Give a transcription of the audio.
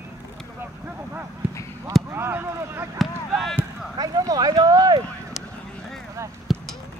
Khách nó mỏi rồi.